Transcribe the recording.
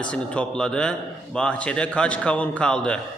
Topladı? Bahçede kaç kavun kaldı?